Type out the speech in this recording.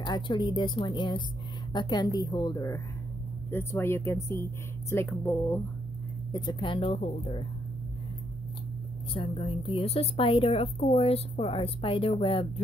Actually, this one is a candy holder. That's why you can see it's like a bowl. It's a candle holder. So I'm going to use a spider, of course, for our spider web.